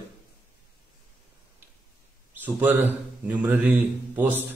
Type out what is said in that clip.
Supernumerary post.